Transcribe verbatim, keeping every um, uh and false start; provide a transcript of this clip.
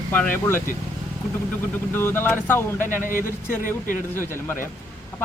പഴയ ബുള്ളറ്റ് കുട്ടു കുട്ടു കുട്ടു കുട്ടു എന്നുള്ള ഒരു സൗണ്ട് തന്നെയാണ്. ഏതൊരു ചെറിയ കുട്ടിയുടെ അടുത്ത് ചോദിച്ചാലും പറയാം. അപ്പോൾ.